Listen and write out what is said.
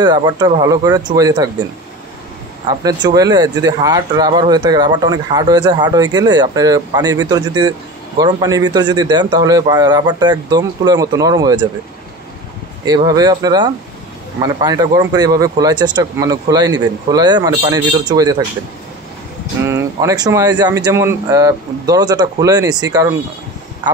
রাবারটা ভালো করে চুবাইতে থাকবেন। আপনি চুবাইলে যদি হার্ড রাবার হয়ে থাকে, রাবারটা অনেক হার্ড হয়ে যায়, হার্ড হয়ে গেলে আপনার পানির ভিতর যদি, গরম পানির ভিতর যদি দেন তাহলে রাবারটা একদম তুলার মতো নরম হয়ে যাবে। এভাবে আপনারা মানে পানিটা গরম করে এভাবে খোলায় চেষ্টা মানে খোলাই নেবেন, খোলায় মানে পানির ভিতর চুবাইতে থাকবেন। অনেক সময় যে আমি যেমন দরজাটা খুলে নিছি, কারণ।